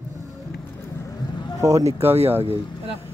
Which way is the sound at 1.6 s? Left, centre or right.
Right.